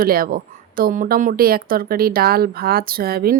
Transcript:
চলে যাবো। তো মোটামুটি এক তরকারি ডাল ভাত সয়াবিন।